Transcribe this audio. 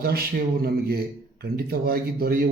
ರಾಜಾಶ್ರಯವು ನಮಗೆ ಖಂಡಿತವಾಗಿ ದೊರೆಯುವುದು.